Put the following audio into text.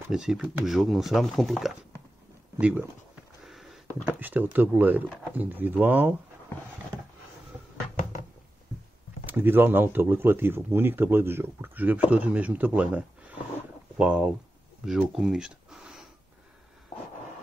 Em princípio, o jogo não será muito complicado, digo eu. Então, isto é o tabuleiro individual. Individual não, o tabuleiro coletivo, o único tabuleiro do jogo, porque jogamos todos no mesmo tabuleiro, não é? Qual jogo comunista.